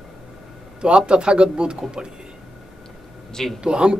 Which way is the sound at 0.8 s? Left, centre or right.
Right.